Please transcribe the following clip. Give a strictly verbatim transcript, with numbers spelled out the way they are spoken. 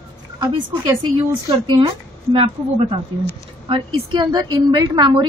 अब इसको कैसे यूज़ करते हैं मैं आपको वो बताती हूँ। और इसके अंदर इनबिल्ट मेमोरी।